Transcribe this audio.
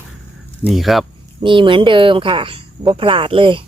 นี่ครับ มีเหมือนเดิมค่ะบ่พลาดเลย